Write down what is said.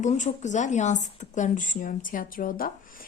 Bunu çok güzel yansıttıklarını düşünüyorum tiyatroda.